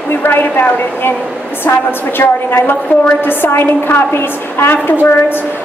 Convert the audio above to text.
We write about it in The Silence Majority, and I look forward to signing copies afterwards.